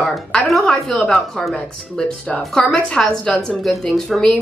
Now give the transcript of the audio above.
I don't know how I feel about Carmex lip stuff. Carmex has done some good things for me,